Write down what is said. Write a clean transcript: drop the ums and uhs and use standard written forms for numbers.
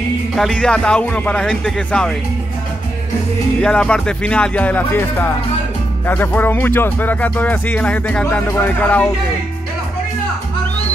Calidad A1 para gente que sabe. Ya la parte final ya de la fiesta. Ya se fueron muchos, pero acá todavía siguen la gente cantando con el karaoke.